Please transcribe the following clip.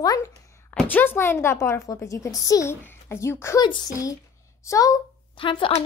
One, I just landed that bottle flip, as you can see, as you could see. So, time for